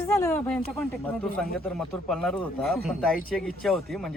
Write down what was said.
झालं भैयांच्या कॉन्टॅक्ट. मथुर संघ तर मथुर पळणारच होता, पण ताईची एक इच्छा होती म्हणजे.